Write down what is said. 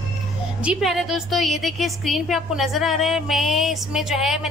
जी प्यारे दोस्तों, ये देखिए स्क्रीन पे आपको नज़र आ रहा है, मैं इसमें जो है मैंने।